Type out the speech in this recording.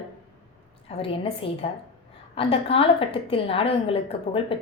அவர் என்ன செய்தார்? அந்த காலகட்டத்தில் நாடகங்களுக்கு புகழ்பெற்ற.